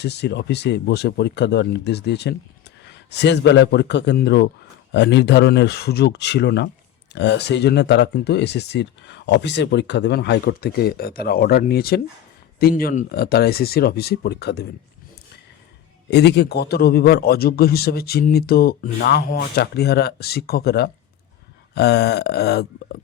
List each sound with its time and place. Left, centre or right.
0.0 s a man's voice: left
16.0 s a man's voice: left